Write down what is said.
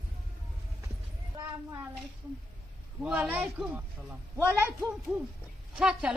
আসসালামু আলাইকুম। ওয়ালাইকুম আসসালাম। ওয়ালাইকুম কুম। চাচা।